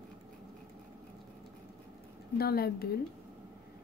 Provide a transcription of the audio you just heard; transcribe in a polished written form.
Dans la bulle.